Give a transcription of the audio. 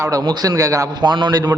முக்ஸுன்னு கேட்குறான். அப்போ ஃபோன் நோண்டிட்டு.